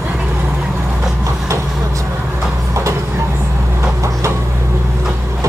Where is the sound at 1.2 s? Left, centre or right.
Right.